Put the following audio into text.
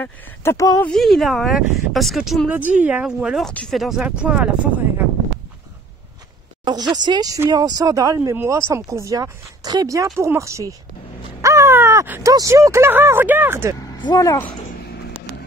T'as pas envie là, hein, parce que tu me le dis, hein, ou alors tu fais dans un coin à la forêt. Hein. Alors je sais, je suis en sandales, mais moi ça me convient très bien pour marcher. Ah! Attention Clara, regarde! Voilà.